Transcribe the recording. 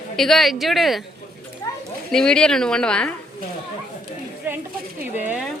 ఇగో ఇది చూడు, నీ వీడియోలో నువ్వు ఉండవా? ఫ్రంట్ వచ్చి.